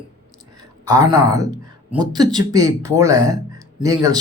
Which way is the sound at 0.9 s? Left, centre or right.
Centre.